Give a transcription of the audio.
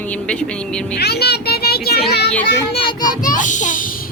25, benim 22. Anne bebek Hüseyin'in 7. Ne dedi?